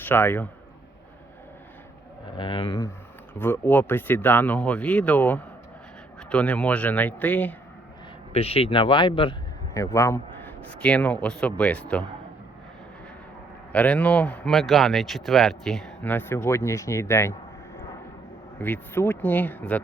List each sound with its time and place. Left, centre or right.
0.0 s a man's voice: centre
2.3 s speech: centre
8.3 s speech: left; by 12.0 s centre
13.7 s speech: centre
18.6 s speech: centre